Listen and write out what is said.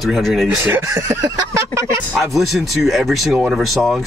386. I've listened to every single one of her songs.